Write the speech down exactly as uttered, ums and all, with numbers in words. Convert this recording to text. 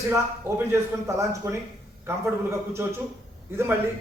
ఇలా ఓపెన్ చేసుకొని తలాంచుకొని కంఫర్టబుల్గా కూర్చోవచ్చు. ఇది మళ్ళీ.